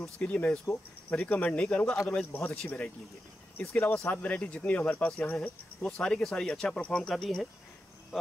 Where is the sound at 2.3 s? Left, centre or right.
Left.